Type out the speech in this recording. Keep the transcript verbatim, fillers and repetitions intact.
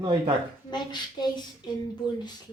No i tak. Match days in Bundesliga.